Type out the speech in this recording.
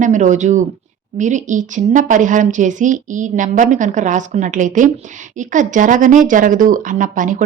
రోజు మీరు ఈ చిన్న పరిహారం చేసి ఈ నెంబర్ని కనుక రాసుకున్నట్లయితే ఇక జరగనే జరగదు అన్న పని కూడా.